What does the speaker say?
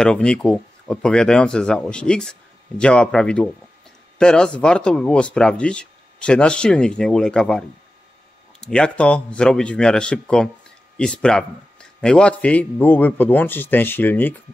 Sterowniku odpowiadające za oś X działa prawidłowo. Teraz warto by było sprawdzić, czy nasz silnik nie uległ awarii. Jak to zrobić w miarę szybko i sprawnie? Najłatwiej byłoby podłączyć ten silnik.